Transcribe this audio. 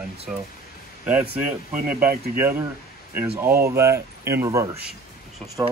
So that's it. Putting it back together is all of that in reverse. So start.